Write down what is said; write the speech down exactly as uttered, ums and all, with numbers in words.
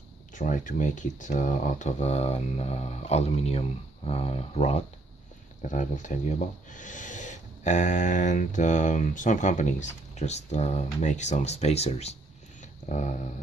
Try to make it uh, out of an uh, aluminum uh, rod that I will tell you about. And um, some companies just uh, make some spacers uh,